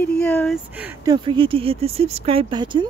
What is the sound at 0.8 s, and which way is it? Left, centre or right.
Speech, centre.